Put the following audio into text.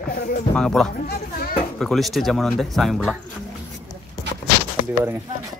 வாங்க போகலாம், போய் குளிச்சுட்டு ஜம்மன் வந்து சாமி கும்பிடலாம். அப்படி பாருங்க.